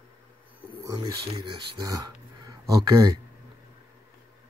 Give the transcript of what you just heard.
Let me see this now. Okay.